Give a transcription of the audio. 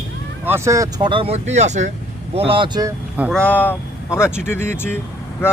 আসে 6টার মধ্যেই আসে, বলা আছে। ওরা আমরা চিঠি দিয়েছি।